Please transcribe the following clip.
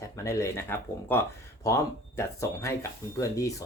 ทมาได้เลยนะครับ ผมก็พร้อมจัดส่งให้กับเพื่อนๆที่สน